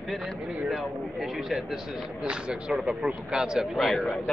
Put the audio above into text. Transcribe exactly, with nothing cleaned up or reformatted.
Fit into now, as you said, this is this is a sort of a proof of concept here. Right, right.